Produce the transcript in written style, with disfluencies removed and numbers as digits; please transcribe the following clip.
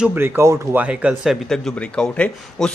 जो ब्रेकआउट हुआ है कल से अभी तक जो ब्रेकआउट है उस।